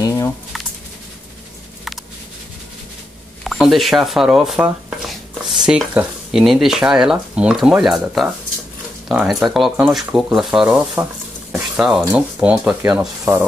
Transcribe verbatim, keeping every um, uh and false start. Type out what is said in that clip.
Não deixar a farofa seca e nem deixar ela muito molhada, tá? Então a gente vai colocando aos poucos a farofa. Está, ó, no ponto aqui a nossa farofa.